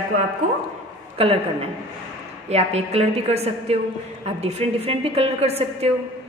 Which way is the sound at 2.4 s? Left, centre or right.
Right.